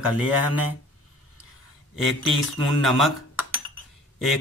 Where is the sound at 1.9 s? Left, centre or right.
Centre.